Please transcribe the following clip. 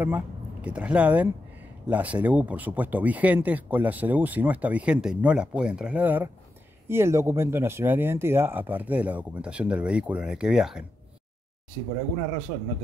Arma que trasladen, la CLU por supuesto vigentes, con la CLU si no está vigente no la pueden trasladar, y el documento nacional de identidad aparte de la documentación del vehículo en el que viajen. Si por alguna razón no